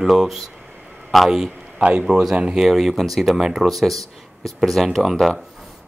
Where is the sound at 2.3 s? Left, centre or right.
Right.